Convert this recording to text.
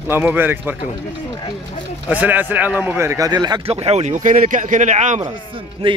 اللهم بارك تبارك الله. سلعه سلعه اللهم بارك. هذه الحق تلق الحولي، وكاينه اللي عامرة.